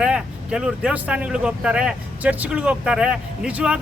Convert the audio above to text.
ಕೆಲವರು ದೇವಸ್ಥಾನಗಳಿಗೆ ಹೋಗ್ತಾರೆ, ಚರ್ಚ್ಗಳಿಗೆ ಹೋಗ್ತಾರೆ. ನಿಜವಾಗ್ಲೂ.